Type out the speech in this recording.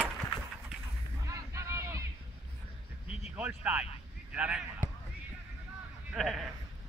Se pigli gol stai, è la regola.